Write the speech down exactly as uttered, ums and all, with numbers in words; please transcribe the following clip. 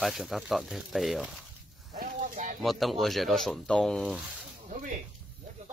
Ba chúng ta tọn thế tệ một tông ua rể đó sổn tông.